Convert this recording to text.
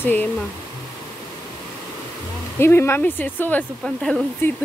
Sí, ma. Y mi mami se sube su pantaloncito.